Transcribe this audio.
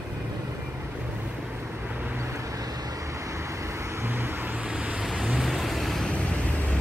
(no speech)